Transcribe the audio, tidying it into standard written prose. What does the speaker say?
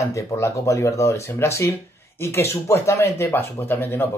Por la Copa Libertadores en Brasil y que supuestamente, supuestamente no,